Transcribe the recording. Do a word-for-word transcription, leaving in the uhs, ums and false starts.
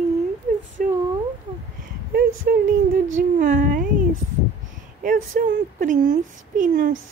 Eu sou. Eu sou lindo demais. Eu sou um príncipe, não.